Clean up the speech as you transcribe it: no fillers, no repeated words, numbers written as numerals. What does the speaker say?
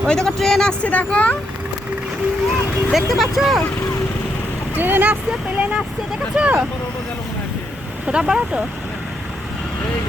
ওই দেখো ট্রেন আসছে, দেখো, দেখতে পাচ্ছ? ট্রেন আসছে, প্লেন আসছে, দেখেছো? ছোটা বড় তো।